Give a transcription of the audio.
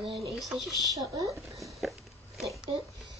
And then easily just shut it like that.